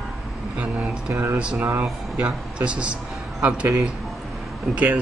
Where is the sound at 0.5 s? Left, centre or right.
Right.